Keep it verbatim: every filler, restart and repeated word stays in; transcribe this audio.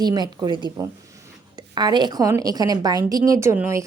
ডিম অ্যাড করে দিব। আর এখন এখানে বাইন্ডিংয়ের জন্য।